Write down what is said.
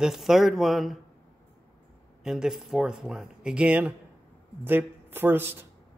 The third one and the fourth one. Again, the first